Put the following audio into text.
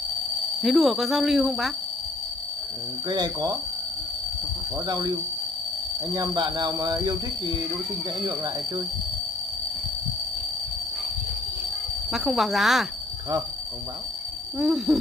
Nói đùa có giao lưu không bác? Ừ, cây này có giao lưu. Anh em bạn nào mà yêu thích thì Đỗ Sinh sẽ nhượng lại chơi. Bác không báo giá à? Không, không báo.